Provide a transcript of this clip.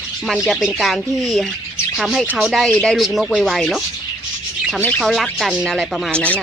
มันจะเป็นการที่ทำให้เขาได้ลูกนกไวๆเนาะ ทำให้เขารักกันอะไรประมาณนั้นนะ